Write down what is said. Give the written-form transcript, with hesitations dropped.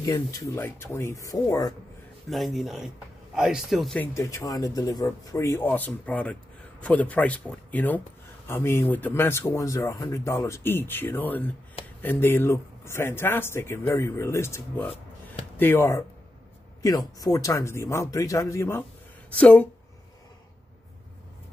Again to like $24.99, I still think they're trying to deliver a pretty awesome product for the price point, you know? I mean, with the Mezco ones, they're $100 each, you know, and they look fantastic and very realistic, but they are, you know, 4 times the amount, 3 times the amount. So